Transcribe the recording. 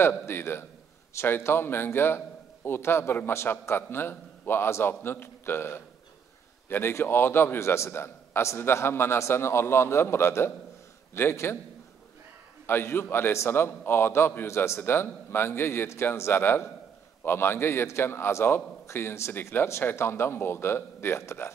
Deydi. Shayton menga o'ta bir mashaqqatni va azobni tutdi. Ya'niki odob yuzasidan. Aslida hamma narsani Allohdan bo'ladi, lekin Ayyub alayhissalom odob yuzasidan menga yetgan zarar va menga yetgan azob, qiyinchiliklar shaytondan bo'ldi deyaptilar.